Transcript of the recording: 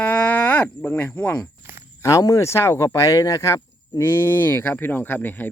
ดเบิ่งในห่วง เอามือเศร้าเข้าไปนะครับ นี่ครับพี่น้องครับนี่ให้